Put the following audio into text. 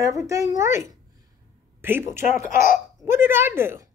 Everything right. People talk, oh, what did I do?